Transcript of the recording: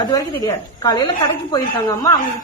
அது வரைக்கும் தெரியாது. காலையில கடைக்கு போயிருக்காங்க அம்மா. அவங்க.